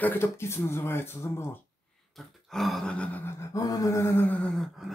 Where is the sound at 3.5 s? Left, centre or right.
Left.